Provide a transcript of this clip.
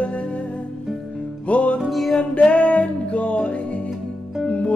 Hồn nhiên đến gọi.